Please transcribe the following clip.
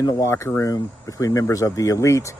In the locker room, between members of the Elite.